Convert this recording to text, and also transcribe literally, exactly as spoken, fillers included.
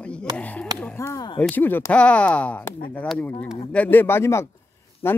예. 좋다. 얼씨구 좋다. 내, 내, 내 마지막.